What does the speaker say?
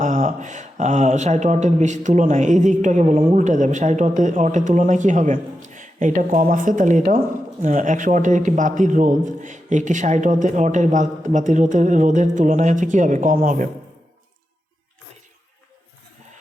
60 ওয়াটের বেশি তুলনায়, এই যে একটু আগে বললাম উল্টা যাবে, 60 ওয়াটের তুলনায় কি হবে, এটা কম আছে, তাহলে এটাও 100 ওয়াটের একটি বাতির রোধ একটি 60 ওয়াটের বাতির রোধের তুলনায় হচ্ছে কী হবে, কম হবে।